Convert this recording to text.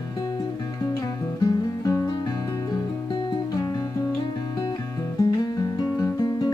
(no speech)